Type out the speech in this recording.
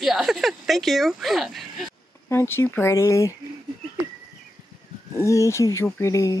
Yeah. Thank you. Yeah. Aren't you pretty? Yes, you're so pretty.